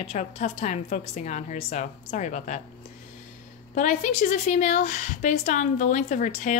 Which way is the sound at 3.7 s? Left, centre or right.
Left.